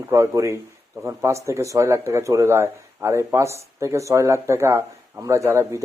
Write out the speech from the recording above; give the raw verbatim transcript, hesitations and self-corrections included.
ক্রয় করি, তখন পাঁচ থেকে ছয় লাখ টাকা চলে যায়। আর এই পাঁচ থেকে ছয় লাখ টাকা আমরা যারা বিদেশ।